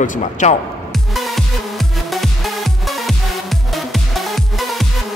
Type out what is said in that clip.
Próxima. Chao.